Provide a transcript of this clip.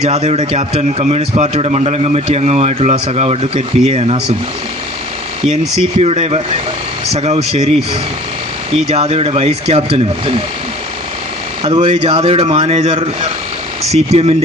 ജാഥയുടെ captain communist പാർട്ടിയുടെ മണ്ഡലം കമ്മിറ്റി അംഗമായിട്ടുള്ള സഖാവ് അഡ്വക്കേറ്റ് PA അനാസും NCPയുടെ സഖാവ് ഷെരീഫ് ഈ ജാഥയുടെ വൈസ് ക്യാപ്റ്റനും അതുപോലെ ഈ ജാഥയുടെ മാനേജർ CPMന്റെ.